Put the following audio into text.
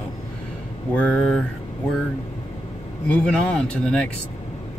We're moving on to the next.